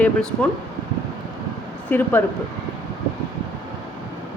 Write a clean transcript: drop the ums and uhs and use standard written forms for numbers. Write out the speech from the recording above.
Table spoon சிறுபருப்பு.